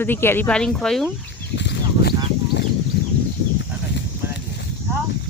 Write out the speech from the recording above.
બધી કેરી પાડીને ખોયું.